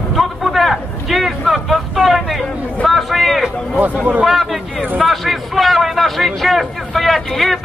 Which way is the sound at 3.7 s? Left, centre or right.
Right.